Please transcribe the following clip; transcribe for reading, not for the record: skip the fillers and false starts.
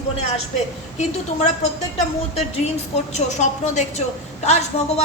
জীবনে আসবে, কিন্তু তোমরা প্রত্যেকটা মুহূর্তে ড্রিমস করছো, স্বপ্ন দেখছো, কাশ ভগবান।